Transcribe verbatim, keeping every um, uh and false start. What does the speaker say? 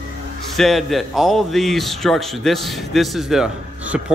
Said that all these structures, this, this is the support.